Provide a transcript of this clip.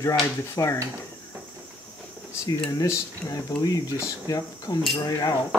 Drive the firing pin. See, then this, I believe, just, yep, comes right out.